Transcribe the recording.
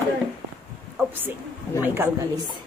Oopsie, may kalkalis.